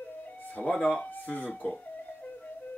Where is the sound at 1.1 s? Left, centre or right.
Left.